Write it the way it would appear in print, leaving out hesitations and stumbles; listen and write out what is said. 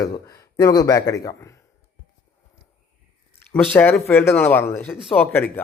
ഇനി നമുക്ക് ബാക്ക് അടിക്കാം. അപ്പോൾ ഷെയർ ഫെയിൽഡ് എന്നാണ് പറഞ്ഞത്. ജസ്റ്റ് ഓക്കെ അടിക്കുക.